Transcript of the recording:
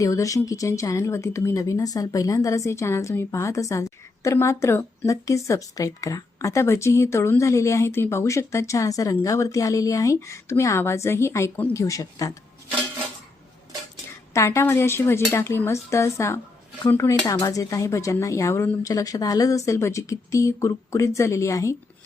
देवदर्शन किचन चॅनलवरती तुम्ही नवीन असाल, पहिल्यांदाच हे चॅनल तुम्ही पाहत असाल तर मात्र नक्कीच सबस्क्राईब करा. आता भजी ही तळून झालेली आहे, तुम्ही पाहू शकता छान असा रंगावरती आलेली आहे. तुम्ही आवाजही ऐकून घेऊ शकतात. ताटामध्ये अशी भजी टाकली, मस्त असा ठुणठुणीत आवाज येत आहे भज्यांना. यावरून तुमच्या लक्षात आलंच असेल भजी किती कुरकुरीत झालेली आहे.